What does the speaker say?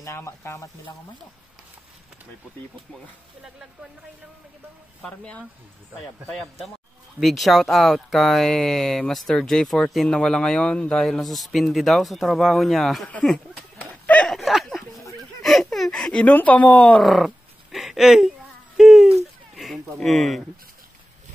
Kamat nila ko manok. May putipot mga. Laglag ko na kayo lang magibang. Parmi ah. Tayab, tayab damo. Big shout out kay Master J14 na wala ngayon dahil nasuspindi daw sa trabaho niya. Inom pa more. Eh. Inom pa more.